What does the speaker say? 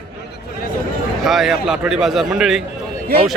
हा आहे आपला आठवडी बाजार मंडळी, पाहू.